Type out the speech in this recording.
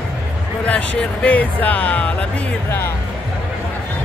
Con la cerveza, la birra.